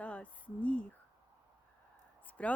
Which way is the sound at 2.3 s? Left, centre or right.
Centre.